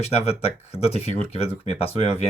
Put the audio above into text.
Nawet tak do tej figurki według mnie pasują, więc.